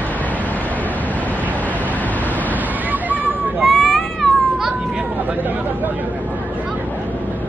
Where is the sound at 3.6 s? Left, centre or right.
Centre.